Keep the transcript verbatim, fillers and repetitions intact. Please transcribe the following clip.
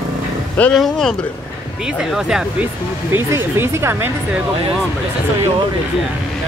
Eres un hombre. Dice, o sea, fí- físi- físicamente se ve como un hombre. Yo soy hombre, ya.